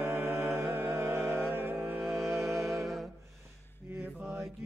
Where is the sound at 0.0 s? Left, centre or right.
Right.